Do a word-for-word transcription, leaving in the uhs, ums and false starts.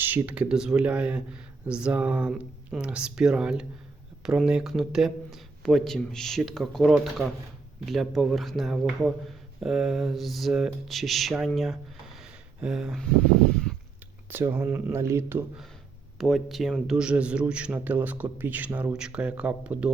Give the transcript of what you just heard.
Щітки дозволяє за спіраль проникнути. Потім щітка коротка для поверхневого е, зчищання е, цього наліту. Потім дуже зручна телескопічна ручка, яка подовжує.